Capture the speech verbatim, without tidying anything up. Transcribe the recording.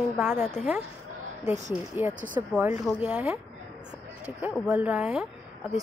Minute बाद आते हैं। देखिए ये अच्छे से बॉइल्ड हो गया है, ठीक है, उबल रहा है। अब।